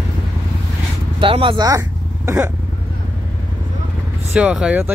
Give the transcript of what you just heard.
Тормоза. Все, Хайота.